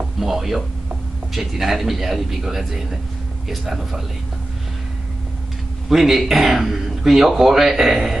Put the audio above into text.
Muoio centinaia di migliaia di piccole aziende che stanno fallendo. Quindi occorre